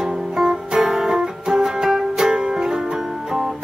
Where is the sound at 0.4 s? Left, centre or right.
Centre.